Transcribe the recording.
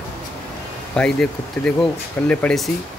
भाई देख कुत्ते देखो कल्ले पड़े सी।